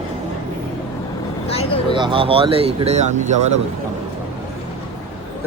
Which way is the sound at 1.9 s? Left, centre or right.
Centre.